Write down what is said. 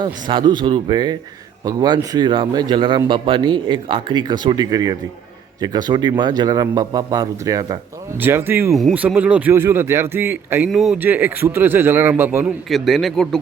સાધુ સ્વરૂપે ભગવાન શ્રી રામે જલારામ બાપાની એક આખરી કસોટી કરી હતી, જે કસોટીમાં જલારામ બાપા પાર ઉતર્યા હતા. જ્યારથી હું સમજણો થયો છું ને ત્યારથી અહીંનું જે એક સૂત્ર છે જલારામ બાપાનું કે દેને કો.